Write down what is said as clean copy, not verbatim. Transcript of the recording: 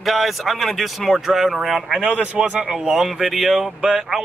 Guys, I'm gonna do some more driving around. I know this wasn't a long video, but I